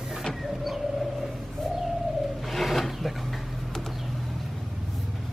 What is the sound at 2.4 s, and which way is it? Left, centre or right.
Filing, centre.